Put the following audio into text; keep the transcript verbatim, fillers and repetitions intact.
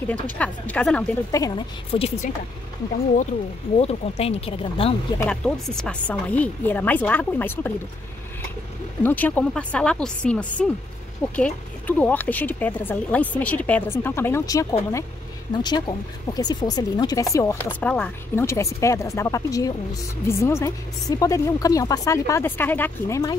Dentro de casa. De casa não, dentro do terreno, né? Foi difícil entrar. Então o outro, o outro container, que era grandão, que ia pegar todo esse espação aí, e era mais largo e mais comprido. Não tinha como passar lá por cima, assim, porque tudo horta e cheio de pedras, ali, lá em cima é cheio de pedras, então também não tinha como, né? Não tinha como, porque se fosse ali, não tivesse hortas pra lá e não tivesse pedras, dava pra pedir os vizinhos, né? Se poderia um caminhão passar ali pra descarregar aqui, né? Mas